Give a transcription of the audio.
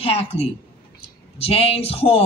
Hackley, James Hall.